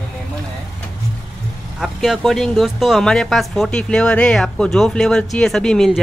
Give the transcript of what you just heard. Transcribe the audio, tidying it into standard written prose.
Lemon है। आपके according दोस्तों हमारे पास 40 फ्लेवर है, आपको जो फ्लेवर चाहिए सभी मिल जाए।